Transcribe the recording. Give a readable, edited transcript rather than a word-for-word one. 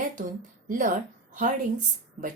Lord Hardinge.